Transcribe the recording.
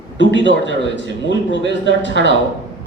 দুটি দরজা রয়েছে। মূল প্রবেশদ্বার ছাড়াও।